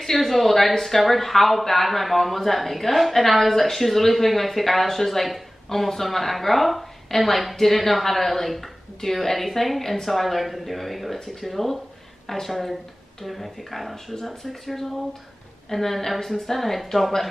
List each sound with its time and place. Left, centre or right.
0.0 s speech: centre